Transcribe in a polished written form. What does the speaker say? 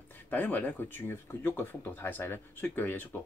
但係因為咧佢轉嘅佢喐嘅幅度太細咧，所以鋸嘢速度。